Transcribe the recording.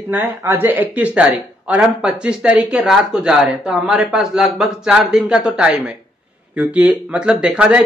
कितना है, आज है 21 तारीख और हम 25 तारीख के रात को जा रहे हैं, तो हमारे पास लगभग 4 दिन का तो टाइम है। क्योंकि मतलब देखा जाए।